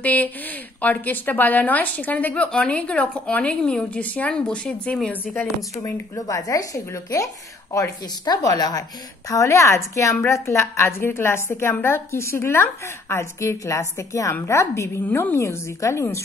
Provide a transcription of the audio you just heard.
Orchestra বাজানো হয়, সেখানে দেখবে অনেক রকম অনেক মিউজিশিয়ান বসে যে মিউজিক্যাল ইনস্ট্রুমেন্টগুলো বাজায়, সেগুলোকে অর্কেস্ট্রা বলা হয়। তাহলে আজকের ক্লাস থেকে আমরা কি শিখলাম? আজকের ক্লাস থেকে আমরা বিভিন্ন মিউজিক্যাল।